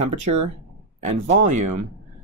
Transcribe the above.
Temperature and volume.